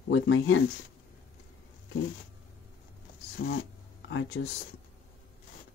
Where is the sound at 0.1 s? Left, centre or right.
Left.